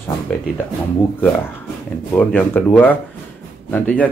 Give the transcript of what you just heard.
Sampai tidak membuka handphone. Yang kedua, nantinya.